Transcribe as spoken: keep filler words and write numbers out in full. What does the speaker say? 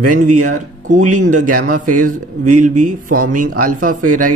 When we are cooling the gamma phase, we will be forming alpha ferrite.